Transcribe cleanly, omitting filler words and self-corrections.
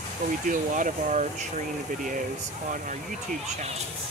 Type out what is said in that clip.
where we do a lot of our train videos on our YouTube channels.